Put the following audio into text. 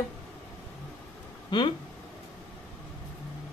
হুম।